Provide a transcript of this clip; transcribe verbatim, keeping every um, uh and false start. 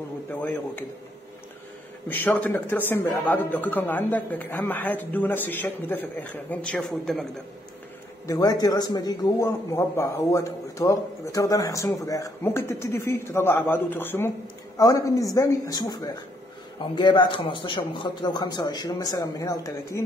والدوائر وكده. مش شرط انك ترسم بالابعاد الدقيقة اللي عندك، لكن اهم حاجة تديله نفس الشكل ده في الآخر اللي انت شايفه قدامك ده. دلوقتي الرسمة دي جوه مربع اهوت أو إطار، الإطار ده أنا هرسمه في الآخر، ممكن تبتدي فيه تطلع ابعاده وترسمه، أو أنا بالنسبة لي هسيبه في الآخر. أقوم جاي بعد خمستاشر من الخط ده وخمسة وعشرين مثلا من هنا أو تلاتين.